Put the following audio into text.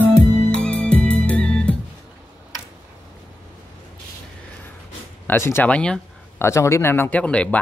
Xin chào bác nhé. Ở trong clip này em đang tiếp để bạn.